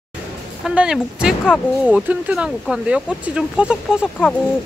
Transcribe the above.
상당히 묵직하고 튼튼한 국화인데요. 꽃이 좀 퍼석퍼석하고.